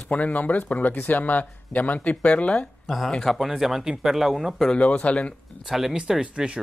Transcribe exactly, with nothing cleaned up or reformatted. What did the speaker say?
Ponen nombres, por ejemplo, aquí se llama Diamante y Perla, Ajá. en Japón es Diamante y Perla uno, pero luego salen, sale Mystery Treasure.